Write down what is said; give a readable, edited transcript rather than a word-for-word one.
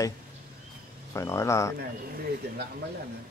Phải nói là cái này cũng đi triển lãm mấy lần.